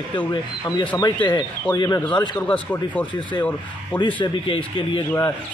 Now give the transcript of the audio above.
देखते हुए हम ये समझते हैं और ये मैं गुजारिश करूँगा सिक्योरिटी फोर्सेस से और पुलिस से भी कि इसके लिए जो है।